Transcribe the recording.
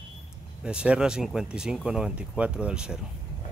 Becerra 5594 del 0.